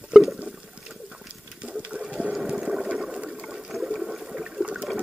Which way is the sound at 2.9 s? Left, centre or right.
Centre.